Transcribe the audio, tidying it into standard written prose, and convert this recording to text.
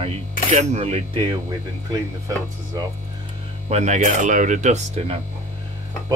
I generally deal with and clean the filters off when they get a load of dust in them. But